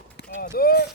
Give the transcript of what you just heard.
하나, 둘.